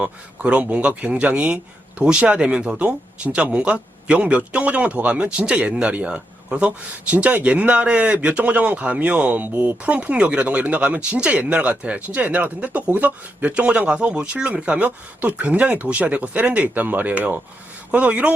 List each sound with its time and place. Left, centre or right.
0.0 s speech: right